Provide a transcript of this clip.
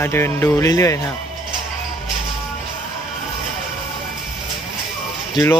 เดินดูเรื่อยๆนะครับ ยูโร